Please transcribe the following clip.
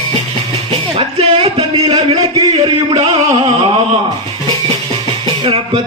பச்சை தண்ணியில விளக்கு எரியும்டா. ஆமா.